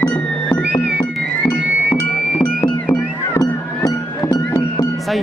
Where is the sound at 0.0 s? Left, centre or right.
Centre.